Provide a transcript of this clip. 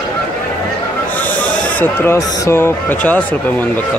1750 रुपये मन बता।